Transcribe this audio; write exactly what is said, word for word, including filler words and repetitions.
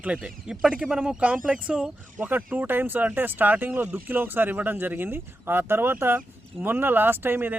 అట్లయితే ఇప్పటికి మనము కాంప్లెక్స్ ఒక టూ టైమ్స్, అంటే స్టార్టింగ్లో దుక్కిలో ఒకసారి ఇవ్వడం జరిగింది. ఆ తర్వాత మొన్న లాస్ట్ టైం ఏదైతే.